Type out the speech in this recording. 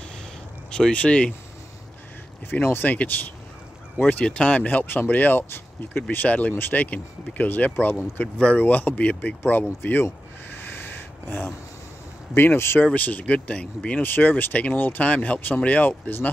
So you see, if you don't think it's worth your time to help somebody else, you could be sadly mistaken, because their problem could very well be a big problem for you. Being of service is a good thing. Being of service, taking a little time to help somebody out, there's nothing.